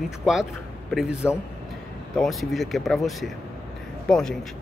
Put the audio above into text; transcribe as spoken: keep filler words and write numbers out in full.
vinte e quatro, previsão. Então esse vídeo aqui é pra você. Bom, gente,